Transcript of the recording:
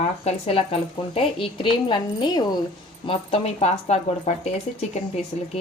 బాగా కలిసేలా కలుపుకుంటే ఈ క్రీమ్లన్నీ మొత్తం ఈ పాస్తా కూడా పట్టేసి చికెన్ పీసులకి.